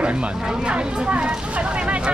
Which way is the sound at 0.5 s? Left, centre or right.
Right.